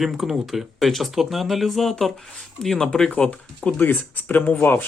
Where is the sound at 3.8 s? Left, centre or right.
Left.